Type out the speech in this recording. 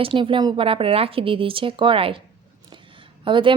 ગેસની ફ્લેમ ઉપર આપણે રાખી દીધી છે કઢાઈ. હવે તે